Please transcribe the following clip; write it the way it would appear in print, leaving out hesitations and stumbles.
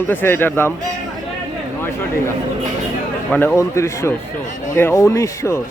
বলতেছে এটার দাম? 900 টাকা। মানে 2900, 1900।